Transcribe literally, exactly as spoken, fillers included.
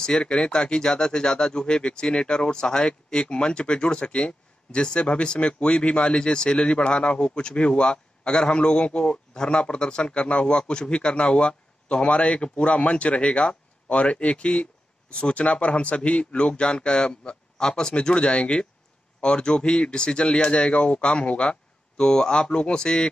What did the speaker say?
Share करें ताकि ज़्यादा से ज़्यादा जो है वैक्सीनेटर और सहायक एक मंच पे जुड़ सकें, जिससे भविष्य में कोई भी मान लीजिए सैलरी बढ़ाना हो, कुछ भी हुआ, अगर हम लोगों को धरना प्रदर्शन करना हुआ, कुछ भी करना हुआ, तो हमारा एक पूरा मंच रहेगा और एक ही सूचना पर हम सभी लोग जानकर आपस में जुड़ जाएंगे और जो भी डिसीजन लिया जाएगा वो काम होगा। तो आप लोगों से।